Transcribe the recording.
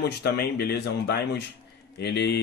também, beleza? É um Diamond. Ele